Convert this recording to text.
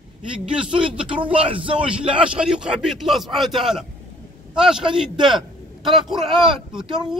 يجلسوا يذكروا الله عز وجل. اش غادي يوقع بيت الله سبحانه وتعالى؟ اش غادي يدار؟ قرا قران، تذكر الله.